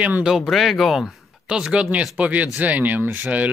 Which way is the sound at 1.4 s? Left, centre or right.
Centre.